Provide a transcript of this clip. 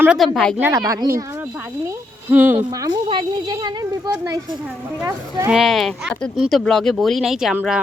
আমরা তো ভাগনা না ভাগ্নি, আমরা ভাগ্নি। মামু ভাগ্নি যেখানে বিপদ নাই সেখানে, ঠিক আছে? হ্যাঁ, এতদিন তো ব্লগে বলি নাই যে আমরা।